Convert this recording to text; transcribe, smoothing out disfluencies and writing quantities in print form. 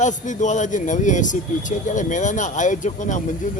દ્વારા જે નવી એસઓપી છે ત્યારે મેળાના આયોજકોના મંજૂર.